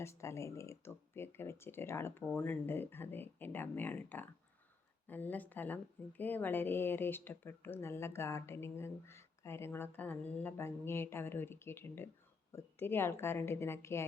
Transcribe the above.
സ്ഥലമല്ലേ, തൊപ്പിയൊക്കെ വെച്ചിട്ട് ഒരാൾ പോകുന്നുണ്ട്. അത് എന്റെ അമ്മയാണ് കേട്ടോ. നല്ല സ്ഥലം, എനിക്ക് വളരെയേറെ ഇഷ്ടപ്പെട്ടു. നല്ല ഗാർഡനിങ്ങും കാര്യങ്ങളൊക്കെ നല്ല ഭംഗിയായിട്ട് അവർ ഒരുക്കിയിട്ടുണ്ട്. ഒത്തിരി ആൾക്കാരുണ്ട് ഇതിനൊക്കെ.